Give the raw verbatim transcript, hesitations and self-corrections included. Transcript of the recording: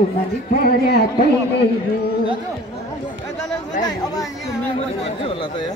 माली पर्या पहिले हो।